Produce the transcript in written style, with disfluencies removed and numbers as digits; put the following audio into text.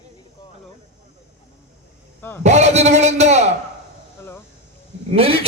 ಬಹಳ ದಿನಗಳಿಂದ ನಿರೀಕ್ಷೆ.